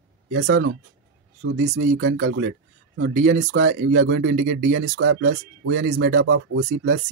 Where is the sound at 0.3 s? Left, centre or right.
Right.